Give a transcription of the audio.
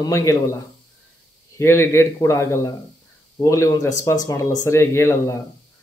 ನಂಬಂಗಿಲ್ವಲ್ಲ, ಹೇಳಿ ಡೇಟ್ ಕೂಡ ಆಗಲ್ಲ, ಹೋಗಲಿ ಒಂದು ರೆಸ್ಪಾನ್ಸ್ ಮಾಡಲ್ಲ, ಸರಿಯಾಗಿ ಹೇಳಲ್ಲ.